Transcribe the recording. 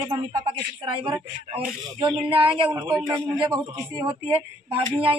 Mummy papa के subscriber और जो मिलने आएंगे उनको मुझे बहुत खुशी होती है। भाभी आई।